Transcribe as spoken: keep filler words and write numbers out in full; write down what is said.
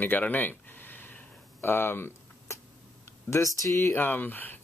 Got a name. Um, this tea, um,